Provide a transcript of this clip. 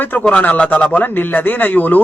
পবিত্র কোরআনে আল্লাহ তাআলা বলেন, লিল্লাযীনা।